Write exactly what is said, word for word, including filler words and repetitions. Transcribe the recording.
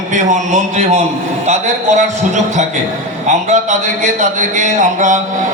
MP হন, মন্ত্রী হন, তাদের করার সুযোগ থাকে। আমরা তাদেরকে তাদেরকে আমরা।